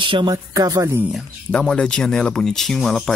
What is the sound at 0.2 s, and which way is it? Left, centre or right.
Speech, right.